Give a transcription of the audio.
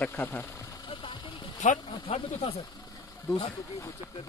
रखा था। थार्ड में तो था सर। दूसरा।